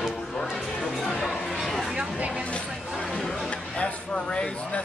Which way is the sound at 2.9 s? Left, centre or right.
Centre.